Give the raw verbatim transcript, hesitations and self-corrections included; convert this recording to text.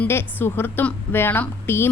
സുഹൃത്തും വേണം. ടീം.